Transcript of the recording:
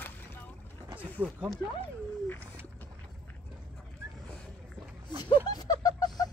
Sofort, komm.